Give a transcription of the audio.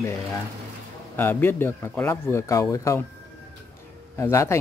Để biết được là có lắp vừa cầu hay không. Giá thành.